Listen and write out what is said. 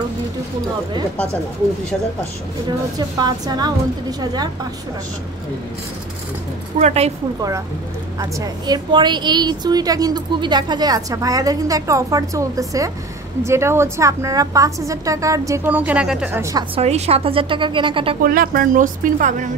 Beautiful হবে। এটা 5 আনা, 29,500। এটা হচ্ছে 5 আনা, 29,500 টাকা, পুরোটাই ফুল করা। আচ্ছা, এরপরে এই চুড়িটা কিন্তু খুবই দেখা যায়। আচ্ছা, ভাইয়াদের কিন্তু একটা অফার চলতেছে, যেটা হচ্ছে আপনারা 5,000 টাকার যে কোনো কেনাকাটা, সরি 7,000 টাকার কেনাকাটা করলে আপনারা নোজপিন পাবেন। আমি